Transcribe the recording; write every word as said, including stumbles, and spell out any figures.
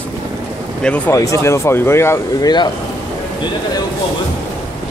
Level four. It says level four. We going out. We going out. Dia cakap level four apa?